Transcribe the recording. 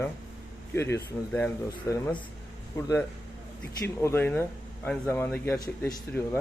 Görüyorsunuz değerli dostlarımız. Burada dikim olayını aynı zamanda gerçekleştiriyorlar.